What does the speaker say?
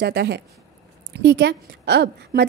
जाता है, ठीक है। अब।